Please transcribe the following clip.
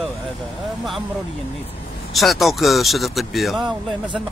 هذا ما عمروا لي النيت. شحال عطاوك الشهادة الطبية؟ ما والله مازال.